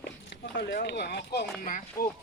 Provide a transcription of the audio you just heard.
เข้าแล้ว เอากล้องมาโอ้